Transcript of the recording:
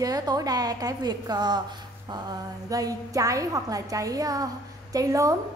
Chế tối đa cái việc gây cháy hoặc là cháy lớn.